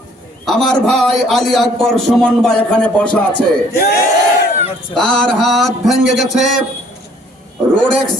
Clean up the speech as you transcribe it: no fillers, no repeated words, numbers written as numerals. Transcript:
আমার ভাই আলী আকবর সুমন ভাই এখানে বসা আছে, তার হাত ভেঙে গেছে, রোড।